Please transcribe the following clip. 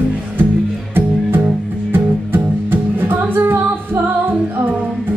Your arms are all folded off.